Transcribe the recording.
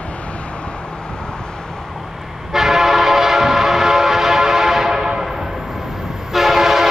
(no speech)